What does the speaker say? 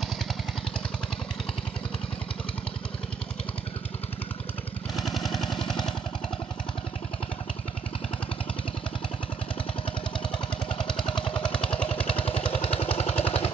(no speech)